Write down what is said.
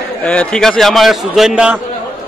ঠিক আছে, আমাৰ সুজন্যা।